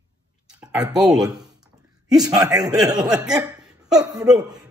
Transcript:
Uit Polen. Die is wel heel erg lekker. Godverdomme.